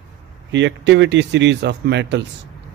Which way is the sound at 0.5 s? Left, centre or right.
Right.